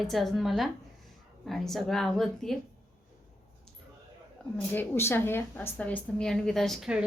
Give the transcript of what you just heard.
अजून मला आणि सगळं आवरते. म्हणजे उषा आहे अस्ताव्यस्त. मी आणि विराज खेळले.